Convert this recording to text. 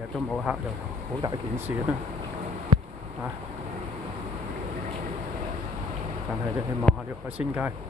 日都冇客就好大件事啦，啊！但係你望下條海鮮街。